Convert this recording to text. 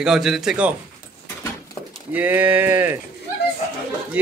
Go, Jenny, take off. Yeah.